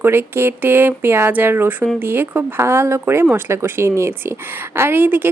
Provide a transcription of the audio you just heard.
করে কেটে পেঁয়াজ আর রসুন দিয়ে খুব ভালো করে মশলা কষিয়ে নিয়েছি। আর এইদিকে